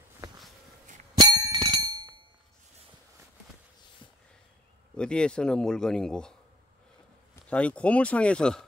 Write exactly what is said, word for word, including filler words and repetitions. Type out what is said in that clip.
어디에 쓰는 물건인고. 자, 이 고물상에서.